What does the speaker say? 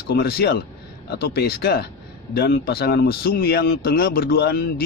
Komersial atau PSK dan pasangan mesum yang tengah berduaan di